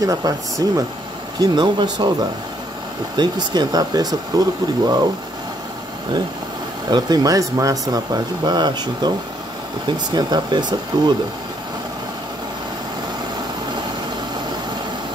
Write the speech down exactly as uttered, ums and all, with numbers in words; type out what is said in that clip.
Na parte de cima que não vai soldar. Eu tenho que esquentar a peça toda por igual, né? Ela tem mais massa na parte de baixo, então eu tenho que esquentar a peça toda.